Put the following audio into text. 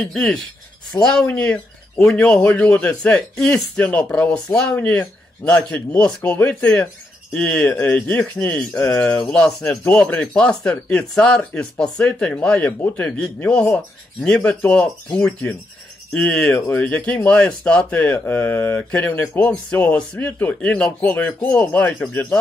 Найбільш славні у нього люди, це істинно православні, значить, московити, і їхній, власне, добрий пастир, і цар, і спаситель має бути від нього, нібито Путін, і який має стати керівником всього світу, і навколо якого мають об'єднатися.